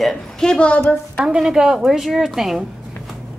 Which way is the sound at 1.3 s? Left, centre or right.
Centre.